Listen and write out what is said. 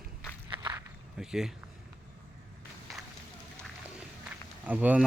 Okay, അപ്പോൾ.